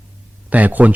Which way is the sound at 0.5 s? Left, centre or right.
Right.